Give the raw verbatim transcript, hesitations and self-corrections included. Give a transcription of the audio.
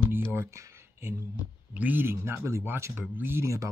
New York and reading, not really watching, but reading about.